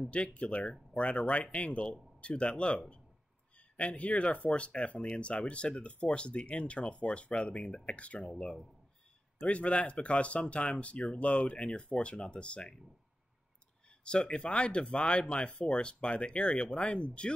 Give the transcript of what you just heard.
Perpendicular or at a right angle to that load. And here's our force F on the inside. We just said that the force is the internal force rather than being the external load. The reason for that is because sometimes your load and your force are not the same. So if I divide my force by the area, what I am